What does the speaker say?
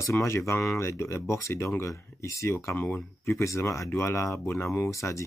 Moi, je vends les box et dongles ici au Cameroun, plus précisément à Douala, Bonamo, Sadi.